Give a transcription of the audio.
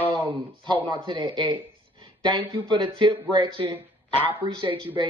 Holding on to that ex. Thank you for the tip, Gretchen. I appreciate you, baby.